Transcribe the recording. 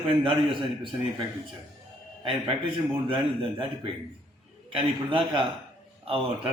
పైన దాడి చేస్తానని చెప్పేసి అని ప్రకటించాడు. ఆయన ప్రకటించిన 3 దాడులు దాటిపోయింది. కానీ ఇప్పుడు దాకా.